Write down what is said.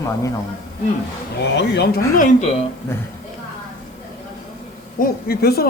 많이 나옵니다. 와, 이 양 장난 아닌데. 네. 어, 이 뱃살.